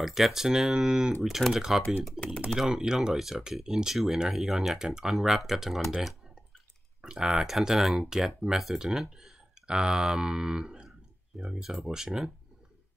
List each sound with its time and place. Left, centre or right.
0.0 s speech: centre
2.1 s speech: left
2.7 s speech: centre
7.0 s speech: centre